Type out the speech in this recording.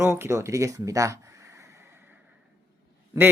기도드리겠습니다. 네.